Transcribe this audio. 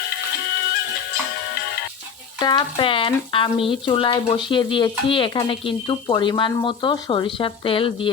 একটা প্যান আমি চুলায় বসিয়ে দিয়েছি। এখানে কিন্তু পরিমাণ মতো সরিষার তেল দিয়ে।